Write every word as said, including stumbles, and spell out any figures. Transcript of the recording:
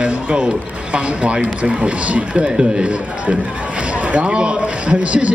能够帮华语争口气。对对对。然后很谢谢。